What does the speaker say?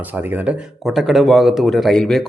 സാധിക്കുന്നുണ്ട്. കോട്ടക്കടവ് ഭാഗത്ത് ഒരു റെയിൽവേ